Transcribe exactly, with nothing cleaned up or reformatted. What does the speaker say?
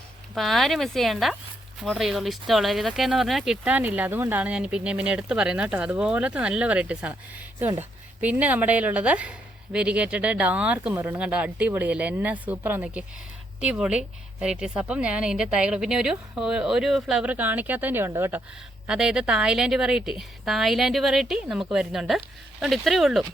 അപ്പോൾ ആരും മിസ് ചെയ്യേണ്ട, ഓർഡർ ചെയ്തോളൂ ഇഷ്ടമുള്ളവർ. ഇതൊക്കെ എന്ന് പറഞ്ഞാൽ കിട്ടാനില്ല, അതുകൊണ്ടാണ് ഞാൻ പിന്നെ പിന്നെ എടുത്ത് പറയുന്നത് കേട്ടോ. അതുപോലത്തെ നല്ല വെറൈറ്റീസാണ് ഇതുകൊണ്ടോ. പിന്നെ നമ്മുടെ കയ്യിലുള്ളത് variegated dark maroon കണ്ടോ, അടിപൊളിയല്ലേ? എന്നാ സൂപ്പറാന്ന് നോക്കി, അടിപൊളി വെറൈറ്റീസ്. അപ്പം ഞാൻ ഇതിന്റെ തൈകൾ പിന്നെ ഒരു ഒരു ഫ്ലവർ കാണിക്കാത്തതിന്റെ ഉണ്ട് കേട്ടോ. അതായത് Thailand variety, Thailand variety നമുക്ക് വരുന്നുണ്ട്. അതുകൊണ്ട് ഇത്രയേ ഉള്ളൂ.